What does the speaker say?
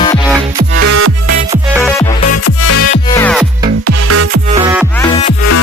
(no speech)